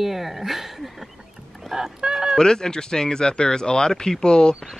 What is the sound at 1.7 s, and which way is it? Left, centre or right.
Fowl, centre.